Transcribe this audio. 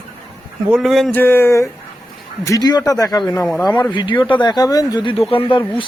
বলবেন যে ভিডিওটা দেখাবেন, আমার ভিডিওটা দেখাবেন, যদি দোকানদার।